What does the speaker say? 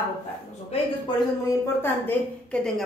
Botarlos, ¿ok? Entonces por eso es muy importante que tengamos